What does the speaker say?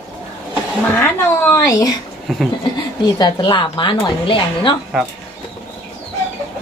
หมาน้อย นี่จะลาบหมาน้อยมื้อแลงนี่เนาะ ครับ